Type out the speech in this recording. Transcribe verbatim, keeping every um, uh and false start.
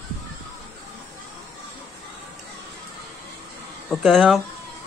Ok không?